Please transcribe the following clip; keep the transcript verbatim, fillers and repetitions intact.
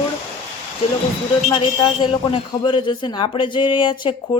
જે લોકો સુરતમાં રહેતા હશે એ લોકોને ખબર જ હશે ને આપણે જઈ રહ્યા છે.